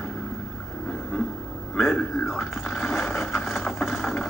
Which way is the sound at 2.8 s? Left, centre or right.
Left.